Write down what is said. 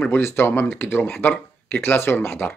البوليس تا هما ملي كيديروا محضر كيكلاسيو المحضر.